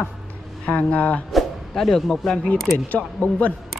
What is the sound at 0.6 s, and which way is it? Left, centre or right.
Speech, left.